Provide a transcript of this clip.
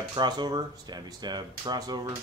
Crossover, stabby stab, crossover.